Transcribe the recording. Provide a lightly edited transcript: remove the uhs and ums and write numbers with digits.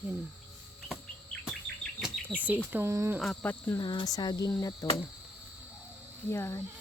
Yan. Kasi itong apat na saging na to, yan.